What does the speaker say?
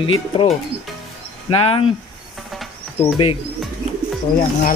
Litro ng tubig. So yan, ang